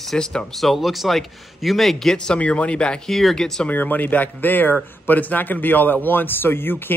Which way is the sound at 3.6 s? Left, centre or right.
Left.